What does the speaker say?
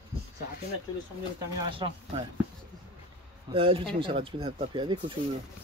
صح، عطينا ال solution تاع 110. جبت موسى، جبت هاد ال tapis هذيك وشو.